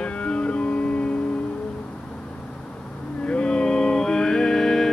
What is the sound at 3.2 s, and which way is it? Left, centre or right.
Music, left.